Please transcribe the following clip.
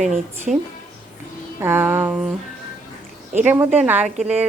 নিচ্ছি। এটার মধ্যে নারকেলের।